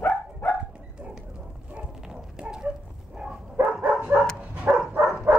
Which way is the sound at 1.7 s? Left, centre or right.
Centre.